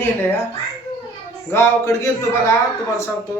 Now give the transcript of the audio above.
नेलं या. गावाकडे गेलतो बघा, तुम्हाला सांगतो.